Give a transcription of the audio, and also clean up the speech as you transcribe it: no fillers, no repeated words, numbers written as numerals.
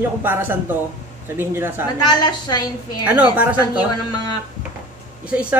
Nyo kung para saan to, sabihin nyo lang sa amin. Matalas siya in fairness. Ano, para saan to? Panghiwa ng mga Isa-isa.